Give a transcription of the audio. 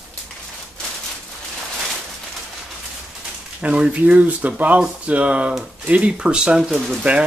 And we've used about 80% of the bag.